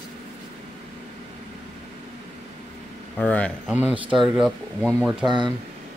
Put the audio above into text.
All right, I'm gonna start it up one more time.